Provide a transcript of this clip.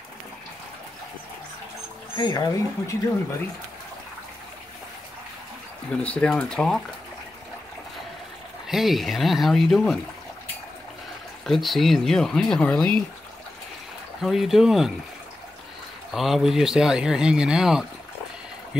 Hey, Harley, what you doing, buddy? You gonna sit down and talk? Hey, Hannah, how are you doing? Good seeing you. Hi, Harley. How are you doing? Oh, we just out here hanging out.